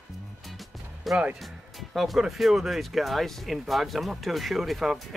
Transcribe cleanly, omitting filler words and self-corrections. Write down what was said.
Right, I've got a few of these guys in bags. I'm not too sure if I've